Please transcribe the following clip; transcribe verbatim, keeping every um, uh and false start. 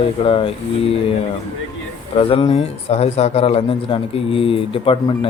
ఇక్కడ ఈ ప్రజల్ని సహాయ సహకారాలు అందించడానికి ఈ డిపార్ట్మెంట్.